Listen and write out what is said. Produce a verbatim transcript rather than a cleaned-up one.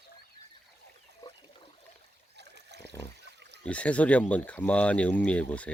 이 새소리 한번 가만히 음미해 보세요.